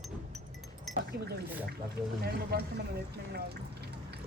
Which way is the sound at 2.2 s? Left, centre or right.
Right.